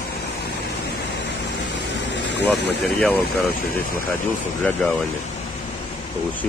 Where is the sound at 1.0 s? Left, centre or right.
Left.